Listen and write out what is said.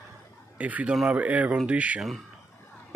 If you don't have air condition.